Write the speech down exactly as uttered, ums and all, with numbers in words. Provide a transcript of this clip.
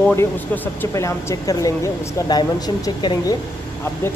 Board है उसको सबसे पहले हम चेक कर लेंगे, उसका डायमेंशन चेक करेंगे। आप देख।